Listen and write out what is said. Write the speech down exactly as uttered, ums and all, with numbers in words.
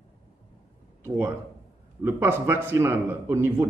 trois. Le pass vaccinal au niveau